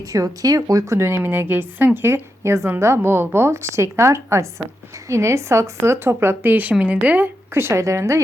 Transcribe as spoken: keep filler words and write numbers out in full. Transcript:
Gerekiyor ki uyku dönemine geçsin ki yazında bol bol çiçekler açsın. Yine saksı toprak değişimini de kış aylarında.